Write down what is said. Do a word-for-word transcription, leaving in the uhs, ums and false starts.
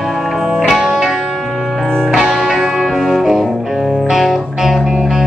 (no speech)